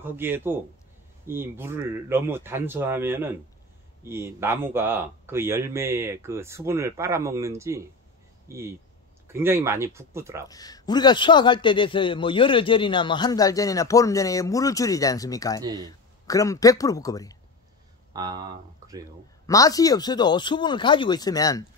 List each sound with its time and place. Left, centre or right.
0.0 s speech: centre
10.5 s a man's voice: centre
18.1 s speech: centre
19.4 s a man's voice: centre